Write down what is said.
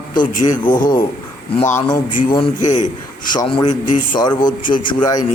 যে গ্রহ মানব জীবনকে সমৃদ্ধির সর্বোচ্চ চূড়ায়।